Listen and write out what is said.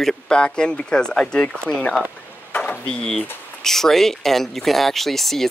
Back in because I did clean up the tray, and you can actually see